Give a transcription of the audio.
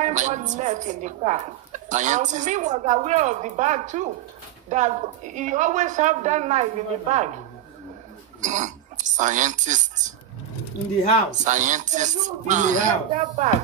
Boy left in the car. And Scientist. Wunmi was aware of the bag too. That he always have that knife in the bag. Scientist. In the house. Scientist. In the house. That bag.